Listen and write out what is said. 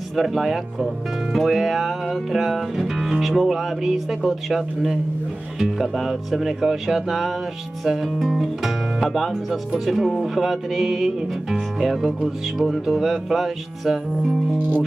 Stvrdla jako moje játra, šmoulám lístek od šatny, kabát jsem nechal šatnářce a mám zas pocit úchvatný, jako kus špuntu ve flašce. Už.